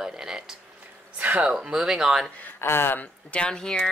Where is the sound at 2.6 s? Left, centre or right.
Left.